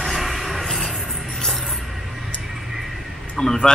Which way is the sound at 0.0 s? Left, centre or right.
Centre.